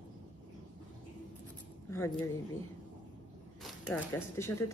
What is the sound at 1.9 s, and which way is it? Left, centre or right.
Speech, centre.